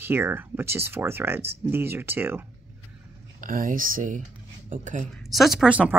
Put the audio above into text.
Here, which is 4 threads. These are 2. I see. Okay. So it's personal